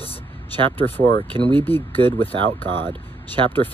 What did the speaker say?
Chapter 4, Can We Be Good Without God? Chapter